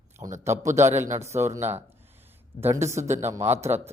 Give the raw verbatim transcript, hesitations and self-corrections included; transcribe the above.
ಅವನು ತಪ್ಪು ದಾರಿಯಲ್ಲಿ ನಡೆಸೋರನ್ನ ದಂಡಿಸೋದನ್ನು ಮಾತ್ರ.